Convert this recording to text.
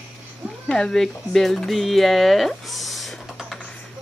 Avec Belle Déesse.